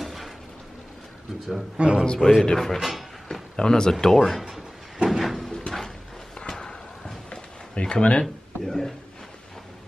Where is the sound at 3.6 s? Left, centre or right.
Centre.